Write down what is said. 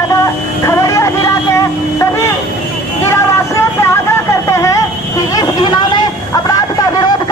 खगड़िया जिला के सभी जिलावासियों से आग्रह करते हैं कि इस घिनौने अपराध का विरोध।